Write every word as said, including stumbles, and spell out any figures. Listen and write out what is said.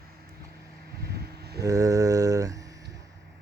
Ee,